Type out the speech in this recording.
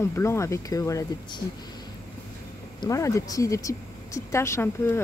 Blanc avec voilà, des petits, voilà, des petites taches un peu.